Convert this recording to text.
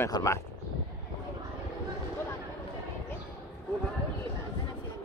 يخر معك.